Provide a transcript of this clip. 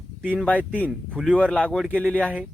3 bye 3 फुलीवर लागवड केलेली आहे.